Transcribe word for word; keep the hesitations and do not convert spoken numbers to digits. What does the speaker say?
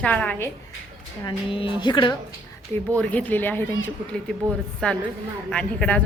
शाळा आहे आणि इकडं ते बोर घेतलेली आहे त्यांची कुठली ती बोर चालू आहे आणि इकडं अजून.